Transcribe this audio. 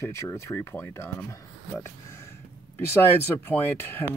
Hitch or a 3-point on them. But besides the point, I'm